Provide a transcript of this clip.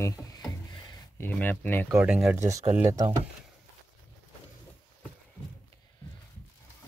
ये मैं अपने अकॉर्डिंग एडजस्ट कर लेता हूँ।